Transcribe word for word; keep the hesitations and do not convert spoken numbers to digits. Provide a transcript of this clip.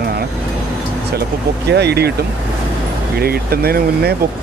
ആണ്. ചിലപ്പോൾ പൊക്കിയാൽ ഇടി കിട്ടും. ഇടി കിട്ടുന്നതിന് മുന്നേ.